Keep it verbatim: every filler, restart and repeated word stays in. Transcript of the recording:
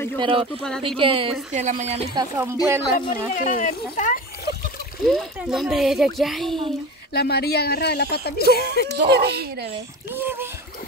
Pero y que, que en la mañanita son buenas. No, hombre, de aquí hay. La María agarra de la pata. Dos, mire, ve. Mire, ve.